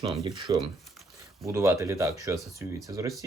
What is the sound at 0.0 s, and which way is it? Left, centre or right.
Speech, centre.